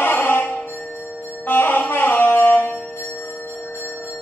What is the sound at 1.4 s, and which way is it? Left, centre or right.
Music, left.